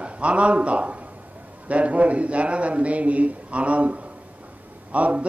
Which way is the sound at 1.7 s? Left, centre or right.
Right.